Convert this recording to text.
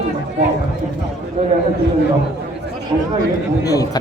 นี่